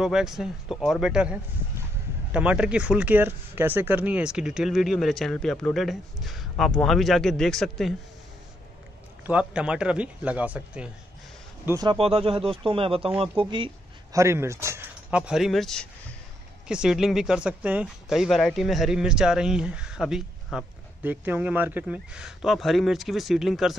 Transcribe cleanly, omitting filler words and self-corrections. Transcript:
Bags हैं तो और बेटर है। टमाटर की फुल केयर कैसे करनी है इसकी डिटेल वीडियो मेरे चैनल पे अपलोडेड है, आप वहाँ भी जाके देख सकते हैं। तो आप टमाटर अभी लगा सकते हैं। दूसरा पौधा जो है दोस्तों, मैं बताऊं आपको कि हरी मिर्च, आप हरी मिर्च की सीडलिंग भी कर सकते हैं। कई वैरायटी में हरी मिर्च आ रही हैं अभी, आप देखते होंगे मार्केट में, तो आप हरी मिर्च की भी सीडलिंग कर सकते हैं।